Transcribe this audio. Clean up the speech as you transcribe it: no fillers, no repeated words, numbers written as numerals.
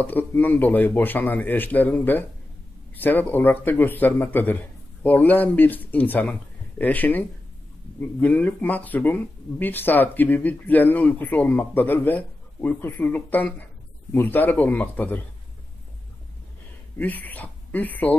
Dolayı boşanan eşlerin de sebep olarak da göstermektedir. Horlayan bir insanın eşinin günlük maksimum bir saat gibi bir düzenli uykusu olmaktadır ve uykusuzluktan muzdarip olmaktadır. Üst sol.